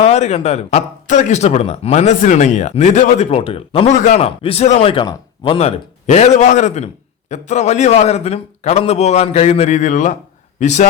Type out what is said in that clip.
ആര് കണ്ടാലും അത്രയ്ക്ക് ഇഷ്ടപ്പെടുന്ന മനസ്സിലിണങ്ങിയ നിരവധി പ്ലോട്ടുകൾ നമുക്ക് കാണാം, വിശദമായി കാണാം. വന്നാലും ഏത് വാഹനത്തിനും എത്ര വലിയ വാഹനത്തിനും കടന്നു പോകാൻ കഴിയുന്ന രീതിയിലുള്ള.